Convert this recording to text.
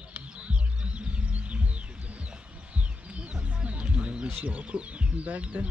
Shiroku bag de.